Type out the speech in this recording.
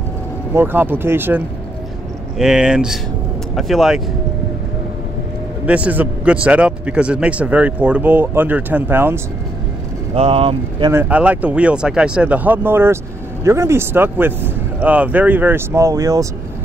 More complication, and I feel like this is a good setup because it makes it very portable, under 10 pounds. And I like the wheels. Like I said, the hub motors, you're going to be stuck with very, very small wheels.